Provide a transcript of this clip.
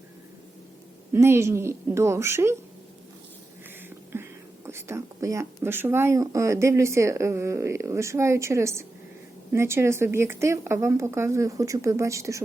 Нижній довший. Ось так, бо я вишиваю, дивлюся, вишиваю не через об'єктив, а вам показую, хочу побачити, що.